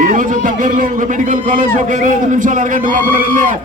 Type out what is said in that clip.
ఈ రోజు దగ్గరలో ఒక మెడికల్ కాలేజ్ ఒక 25 నిమిషాలు అరగంట లోపల వెళ్ళి.